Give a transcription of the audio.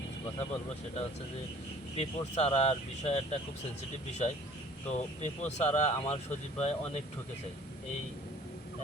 কথা বলবো, সেটা হচ্ছে যে পেঁপোর চারার বিষয় একটা খুব সেন্সিটিভ বিষয়। তো পেঁপো চারা আমার সজীব ভাই অনেক ঠকেছে। এই।